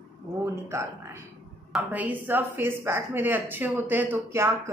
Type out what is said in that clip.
वो निकालना है। हाँ भाई, सब फेस पैक मेरे अच्छे होते हैं तो क्या।